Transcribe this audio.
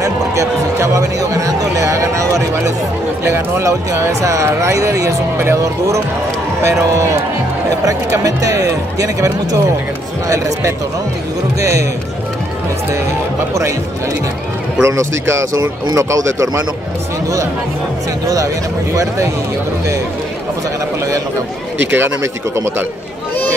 Él porque pues, el chavo ha venido ganando, le ha ganado a rivales, le ganó la última vez a Ryder y es un peleador duro, pero prácticamente tiene que ver mucho el respeto, ¿no? Yo creo que va por ahí la línea. ¿Pronosticas un knockout de tu hermano? Sin duda, sin duda, viene muy fuerte y yo creo que vamos a ganar por la vía del knockout. Y que gane México como tal.